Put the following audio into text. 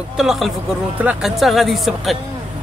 طلق الفكرون، طلق انت غادي يسبقك.